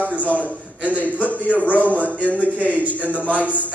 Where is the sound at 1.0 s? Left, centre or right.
Left.